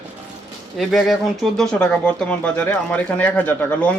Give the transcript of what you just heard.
এই ব্যাগ এখন 1400 টাকা বর্তমান বাজারে, আমার এখানে 1000 টাকা। লং।